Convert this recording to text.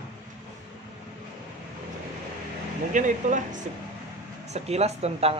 Mungkin itulah sekilas tentang